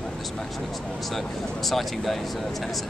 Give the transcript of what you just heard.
What this match looks like. So exciting days, tennis ahead.